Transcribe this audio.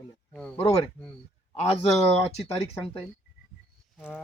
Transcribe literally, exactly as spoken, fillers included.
हो. बरोबर आहे. हम्म. आज अं, आजची तारीख सांगता येईल? अं,